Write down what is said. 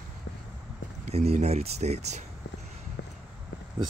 in the United States. This